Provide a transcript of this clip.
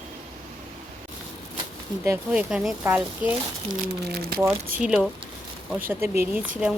দেখো এখানে কালকে বর ছিল, ওর সাথে বেরিয়েছিলাম।